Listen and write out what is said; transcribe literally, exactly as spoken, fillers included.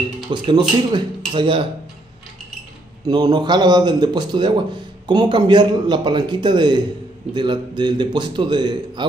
Pues que no sirve, o sea, ya no, no jala, ¿verdad?, del depósito de agua. ¿Cómo cambiar la palanquita de, de la, del depósito de agua?